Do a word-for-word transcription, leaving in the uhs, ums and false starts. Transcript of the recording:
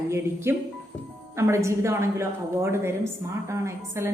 കയ്യടിക്കും. നമ്മുടെ ജീവിതമാണെങ്കിലോ അവാർഡ് തരും, സ്മാർട്ടാണ്, എക്സലന്റ്.